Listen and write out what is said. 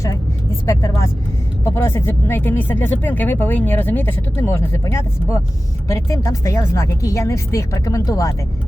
Інспектор вас попросить знайти місце для зупинки, ви повинні розуміти, що тут не можна зупинятися, бо перед цим там стояв знак, який я не встиг прокоментувати.